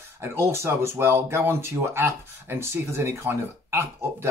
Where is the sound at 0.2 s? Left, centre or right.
Right.